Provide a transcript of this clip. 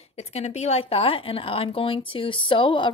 It's going to be like that, and I'm going to sew a